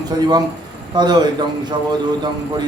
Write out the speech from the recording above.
সজীবং তদ্বৈতং সবধূতং।